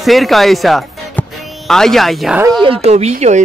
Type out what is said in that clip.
Cerca esa. Ay, ay, ay, el tobillo.